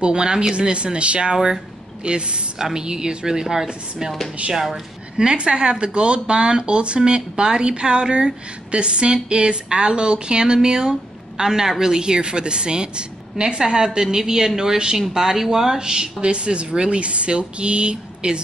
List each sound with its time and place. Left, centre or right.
0.0 s speech: right
2.6 s speech: right
5.1 s speech: right; by 15.8 s centre
15.8 s speech: right
16.2 s speech: right